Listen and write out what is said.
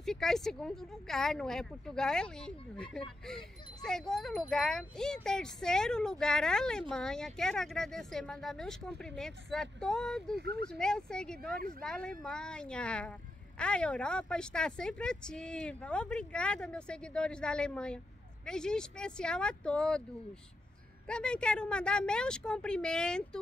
Ficar em segundo lugar, não é? Portugal é lindo. Segundo lugar. E em terceiro lugar, a Alemanha. Quero agradecer, mandar meus cumprimentos a todos os meus seguidores da Alemanha. A Europa está sempre ativa. Obrigada, meus seguidores da Alemanha. Beijinho especial a todos. Também quero mandar meus cumprimentos.